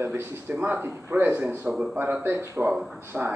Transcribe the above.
The systematic presence of a paratextual